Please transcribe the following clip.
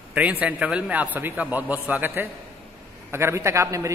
Trains and travel में आप सभी का बहुत बहुत स्वागत है। अगर अभी तक आपने मेरी